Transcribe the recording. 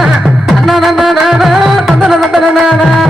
தன்னனனனனா, தந்தனனனனா.